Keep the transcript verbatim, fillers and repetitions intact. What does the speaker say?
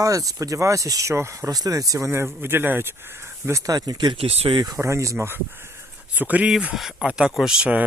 Сподіваюся, що рослини ці вони виділяють достатню кількість в своїх організмах цукрів, а також.